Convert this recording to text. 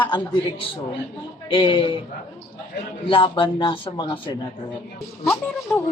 Ang direksyon, eh, laban na sa mga senador. Ma'am, meron daw.